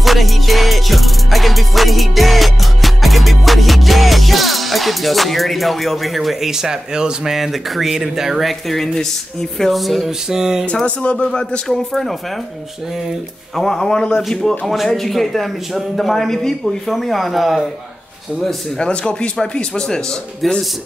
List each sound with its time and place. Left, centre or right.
0.0 s music: centre
7.3 s music: centre
11.0 s speech: left
11.6 s music: centre
13.6 s speech: centre
14.7 s music: centre
18.8 s speech: centre
20.4 s music: centre